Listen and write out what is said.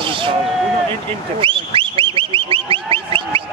Well, no, in court, like,